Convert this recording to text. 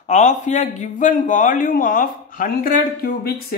Of a given volume of 100 cubic.